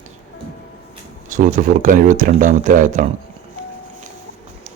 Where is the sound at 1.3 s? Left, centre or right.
Right.